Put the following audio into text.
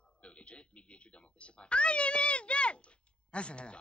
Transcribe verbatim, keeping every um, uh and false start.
Böylece Milliyetçi Demokrasi Partisi Annemi üzdün. Nasıl?